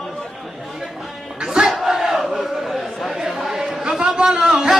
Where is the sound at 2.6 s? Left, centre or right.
Centre.